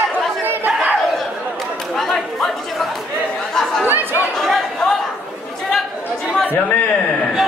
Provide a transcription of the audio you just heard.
Yame.